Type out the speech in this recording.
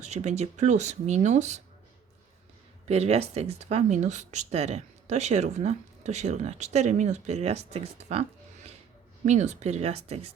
Czyli będzie plus minus pierwiastek z 2 minus 4. To się równa 4 minus pierwiastek z 2 minus pierwiastek z